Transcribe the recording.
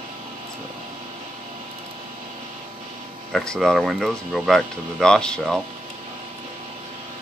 So, exit out of Windows and go back to the DOS shell.